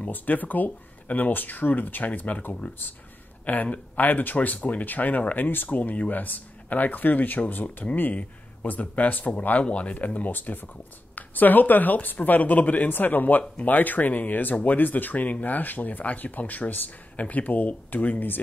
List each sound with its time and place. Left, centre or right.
0.1 s speech: left